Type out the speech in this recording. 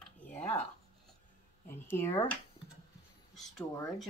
Yeah. And here, storage.